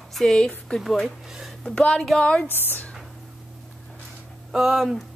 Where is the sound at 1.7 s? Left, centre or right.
Left.